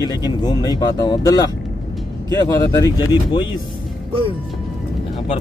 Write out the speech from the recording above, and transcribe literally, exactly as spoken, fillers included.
लेकिन घूम नहीं पाता हूँ। अब्दुल्ला क्या फायदा तरीक जदीद कोई यहाँ पर।